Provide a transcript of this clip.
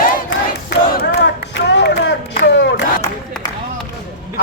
Action, action.